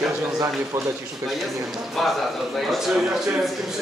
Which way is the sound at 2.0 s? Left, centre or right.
Centre.